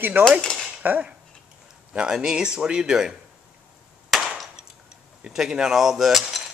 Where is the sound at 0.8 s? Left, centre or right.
Right.